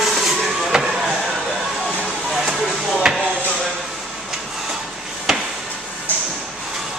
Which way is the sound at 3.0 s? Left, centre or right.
Centre.